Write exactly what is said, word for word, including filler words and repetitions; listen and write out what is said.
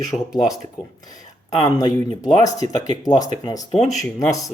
Пластику. А на юніпласті, так як пластик у нас тонший, у нас